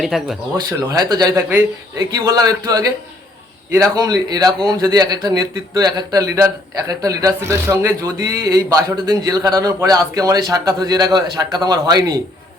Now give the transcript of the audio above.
থাকবে? অবশ্যই লড়াই তো জারি থাকবে। এই কি বললাম একটু আগে, এরকম এরকম যদি এক একটা নেতৃত্ব, এক একটা লিডার, এক একটা লিডারশিপের সঙ্গে যদি এই 62 দিন জেল খাটানোর পরে আজকে আমার এই সাক্ষাৎ হয়েছে, এরকম সাক্ষাৎ আমার হয়নি।